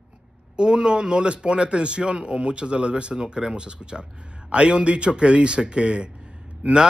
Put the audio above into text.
Uno no les pone atención o muchas de las veces no queremos escuchar. Hay un dicho que dice que nada.